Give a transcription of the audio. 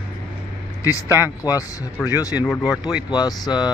This tank was produced in World War II. It was